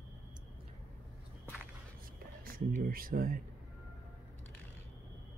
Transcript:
Passenger side.